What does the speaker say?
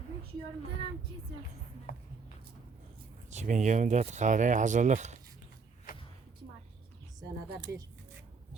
2024 KR'ye hazırlık. Senede bir.